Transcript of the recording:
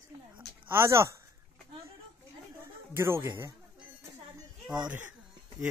आ जाओ, गिरोगे। और ये।